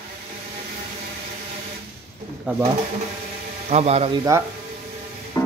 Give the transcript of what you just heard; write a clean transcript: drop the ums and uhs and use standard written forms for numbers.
Kita ba? Ah, para kita.